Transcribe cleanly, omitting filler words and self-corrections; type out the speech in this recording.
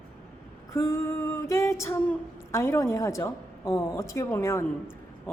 그게 참 아이러니하죠. 어떻게 보면.